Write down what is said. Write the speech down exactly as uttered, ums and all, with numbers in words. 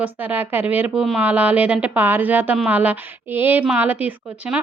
వస్తారా, కరివేరు పువ్వు మాల, లేదంటే పారిజాతం మాల, ఏ మాల తీసుకొచ్చినా.